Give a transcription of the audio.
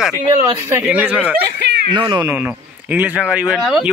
इङ्ग्लिसमा गर। No, no, no, no, इङ्ग्लिसमा गर।